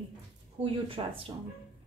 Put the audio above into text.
Who you trust on.